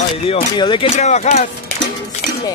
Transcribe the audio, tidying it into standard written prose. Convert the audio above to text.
Ay, Dios mío, ¿de qué trabajás? En cine.